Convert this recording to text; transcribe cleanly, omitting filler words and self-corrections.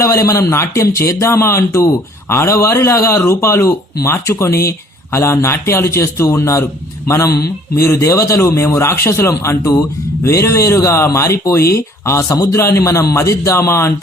వలె మనం నాట్యం చేద్దామా అంటూ ఆడవారిలాగా రూపాలు మార్చుకొని అలా నాట్యాలు చేస్తూ ఉన్నారు. మనం మీరు దేవతలు, మేము రాక్షసులం అంటూ వేరువేరుగా మారిపోయి ఆ సముద్రాన్ని మనం మదిద్దామా అంటూ.